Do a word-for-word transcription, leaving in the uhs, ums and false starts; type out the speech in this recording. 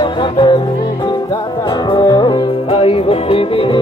Cabelo que tá, tá bom. Aí você me.